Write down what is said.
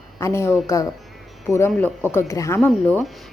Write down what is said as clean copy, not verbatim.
అనే ఒక పురంలో, ఒక గ్రామంలో.